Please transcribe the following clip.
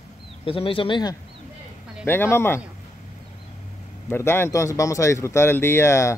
¿Qué se me hizo, mija? Venga, mamá. ¿Verdad? Entonces vamos a disfrutar el día.